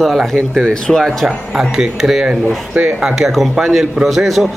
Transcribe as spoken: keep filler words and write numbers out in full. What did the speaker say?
Toda la gente de Soacha a que crea en usted, a que acompañe el proceso.